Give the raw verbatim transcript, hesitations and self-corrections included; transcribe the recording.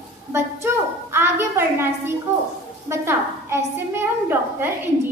बच्चों, आगे बढ़ना सीखो। बताओ, ऐसे में हम डॉक्टर, इंजीनियर।